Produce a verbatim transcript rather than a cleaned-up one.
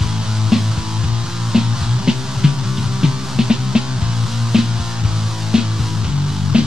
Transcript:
(no speech)